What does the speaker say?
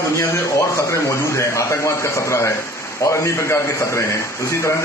दुनिया से और खतरे मौजूद हैं, आतंकवाद का खतरा है और अन्य प्रकार के खतरे हैं। उसी तरह।